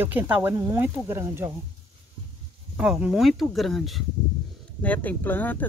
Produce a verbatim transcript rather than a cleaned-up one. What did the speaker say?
O quintal é muito grande, ó. Ó, muito grande, né? Tem plantas.